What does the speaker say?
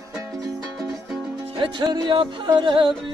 თეთრია ფერები.